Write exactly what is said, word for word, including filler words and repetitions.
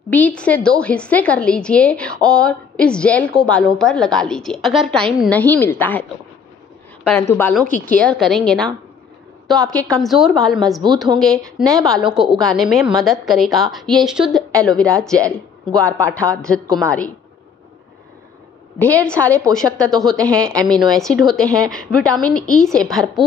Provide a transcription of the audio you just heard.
बीच से दो हिस्से कर लीजिए और इस जेल को बालों पर लगा लीजिए, अगर टाइम नहीं मिलता है तो। परंतु बालों की केयर करेंगे ना तो आपके कमज़ोर बाल मजबूत होंगे, नए बालों को उगाने में मदद करेगा ये शुद्ध aloe vera gel. ग्वारपाठा धृत कुमारी। ढेर सारे पोषक तत्व होते हैं, एमिनो एसिड होते हैं, विटामिन ई से भरपूर।